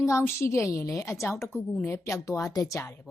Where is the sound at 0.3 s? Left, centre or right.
Left.